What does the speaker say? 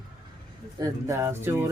എന്താ സ്റ്റോറി.